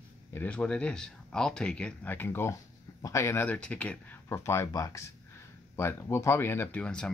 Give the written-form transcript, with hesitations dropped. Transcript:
It is what it is. I'll take it. I can go buy another ticket for $5. But we'll probably end up doing some.